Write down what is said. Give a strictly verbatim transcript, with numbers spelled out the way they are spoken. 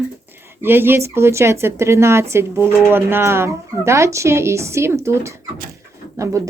Яєць, виходить, тринадцять було на дачі і сім тут на будинку.